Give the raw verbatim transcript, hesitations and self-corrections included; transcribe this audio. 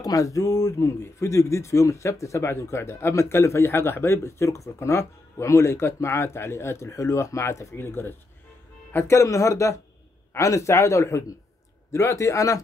معكم عزوز منجي، فيديو جديد في يوم السبت سبعة ذو القعدة. قبل ما اتكلم في اي حاجة يا حبايب، اشتركوا في القناة واعملوا لايكات مع تعليقات الحلوة مع تفعيل الجرس. هتكلم النهارده عن السعادة والحزن. دلوقتي أنا.